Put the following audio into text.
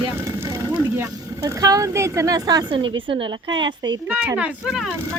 उंडग्या. पण खाऊन द्यायचं ना सासूने बी सुनाला, काय असतं इतकं खाणं? नाही नाही, सुना.